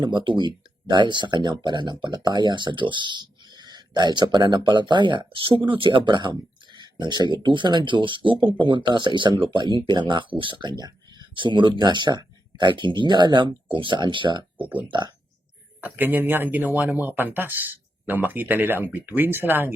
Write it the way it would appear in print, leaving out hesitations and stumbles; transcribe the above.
Na matuwid dahil sa kanyang pananampalataya sa Diyos. Dahil sa pananampalataya, sumunod si Abraham nang siya'y utusan ng Diyos upang pumunta sa isang lupaing pinangako sa kanya. Sumunod nga siya kahit hindi niya alam kung saan siya pupunta. At ganyan nga ang ginawa ng mga pantas nang makita nila ang bituin sa langit.